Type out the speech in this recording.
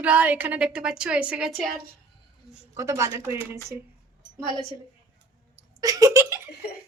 এখানে দেখতে পাচ্ছ এসে গেছে, আর কত বাজার করে এনেছে। ভালো ছেলে।